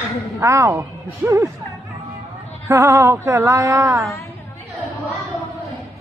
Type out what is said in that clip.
อ้าว อ้าวเกิดอะไรอ่ะ